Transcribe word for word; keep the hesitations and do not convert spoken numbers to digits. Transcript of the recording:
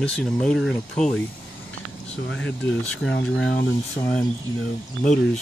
Missing a motor and a pulley, so I had to scrounge around and find, you know, motors.